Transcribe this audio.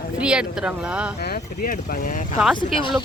ஃப்ரீயாக எடுத்துறாங்களா? ஃப்ரீயாக எடுப்பாங்க. காசுக்கே இவ்வளோ.